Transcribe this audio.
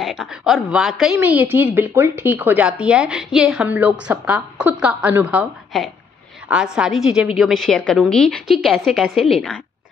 और वाकई में ये चीज़ बिल्कुल ठीक हो जाती है। ये हम लोग सबका खुद का अनुभव है। आज सारी चीज़ें वीडियो में शेयर करूंगी कि कैसे कैसे लेना है।